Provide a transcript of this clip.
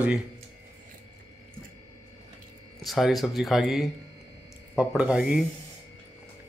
जी सारी सब्जी खा गई, पापड़ खा गई।